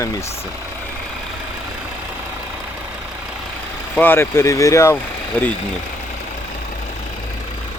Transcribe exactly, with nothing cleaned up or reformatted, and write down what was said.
На місці. Фари перевіряв, рідні.